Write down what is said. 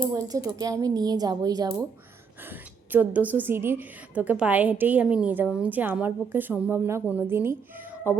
বলছে তোকে আমি নিয়ে যাবোই যাবো, 1400 সিঁড়ি তোকে পায়ে হেঁটেই আমি নিয়ে যাবো। আমি বলছি আমার পক্ষে সম্ভব না কোনো দিনই।